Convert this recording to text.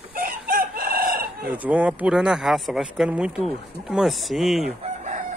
Eles vão apurando a raça, vai ficando muito, muito mansinho.